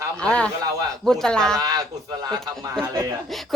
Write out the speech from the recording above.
ทำมาอยู่กับเราอะ บุตรา กุศลาธรรมาเลยอะ